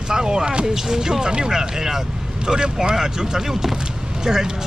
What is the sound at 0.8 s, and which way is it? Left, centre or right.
Speech, centre.